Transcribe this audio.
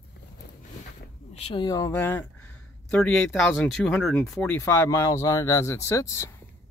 Show you all that. 38,245 miles on it as it sits.